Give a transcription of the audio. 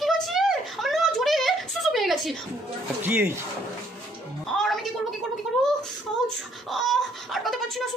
কি হয়েছে? আমার না জোরে সুসু পেয়ে গেছি। কি? আর আমি কি করবো, কি করবো, কি করবো? আটকাতে পারছি না।